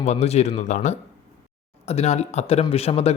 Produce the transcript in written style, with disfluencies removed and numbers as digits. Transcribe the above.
വന്നുചേരുന്നതാണ്. അതിനാൽ അത്തരം വിഷമതകൾ.